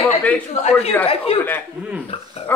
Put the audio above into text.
Bitch, I puked.